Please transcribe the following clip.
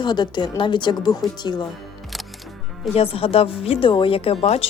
Вигадати, навіть якби хотіла. Я згадав відео, яке бачив.